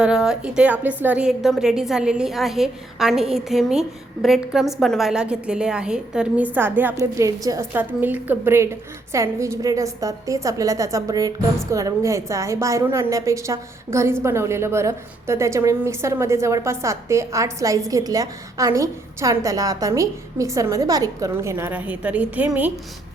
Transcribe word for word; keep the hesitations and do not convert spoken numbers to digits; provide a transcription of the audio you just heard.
तर इथे आपली स्लरी एकदम रेडी झालेली आहे आणि इथे मी ब्रेड क्रम्स बनवायला घेतलेले आहे. तर मी साधे आपले ब्रेड जे असतात, milk bread, sandwich bread असतात, तेच आपल्याला त्याचा ब्रेड क्रम्स काढून घ्यायचा आहे. बाहेरून आणण्यापेक्षा घरीच बनवलेलं बरं. तर त्याच्यामुळे मिक्सरमध्ये जवळपास सात ते आठ स्लाईस घेतल्या आणि छान त्याला आता मी मिक्सरमध्ये बारीक करून घेणार आहे. तर इथे मी.